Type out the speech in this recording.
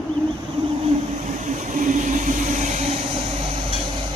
(no speech)